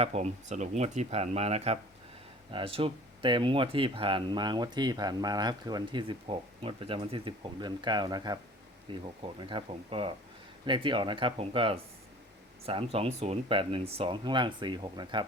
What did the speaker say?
ครับผมสรุปงวดที่ผ่านมานะครับ ชุดเต็มงวดที่ผ่านมางวดที่ผ่านมานะครับ คือวันที่ 16 งวดประจำวันที่ 16 เดือน 9 นะครับปี 66 นะครับ ผมก็ เลขที่ออกนะครับ ผมก็ 320812 ข้างล่าง 46 นะครับ